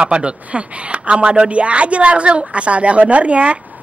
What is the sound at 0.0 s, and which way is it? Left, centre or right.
Speech, right.